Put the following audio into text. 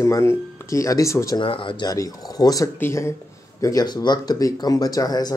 की अधिसूचना आज जारी हो सकती है, क्योंकि अब वक्त भी कम बचा है।